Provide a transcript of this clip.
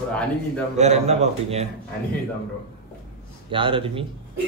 Anime தான். வேற என்ன பாப்பீங்க? அனிமி தான் ப்ரோ. யார் அனிமி?